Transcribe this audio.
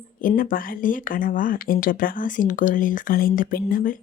என்ன பகல்லையே கனவா என்ற பிரகாஷின் குரலில் கலைந்த பெண்ணவள்.